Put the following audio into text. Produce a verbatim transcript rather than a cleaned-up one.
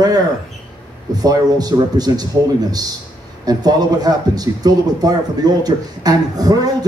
Prayer. The fire also represents holiness. And follow what happens. He filled it with fire from the altar and hurled